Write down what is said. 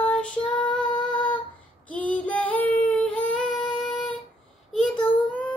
आशा की लहर है, ये तो।